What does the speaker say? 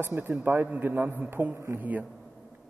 Mit den beiden genannten Punkten hier?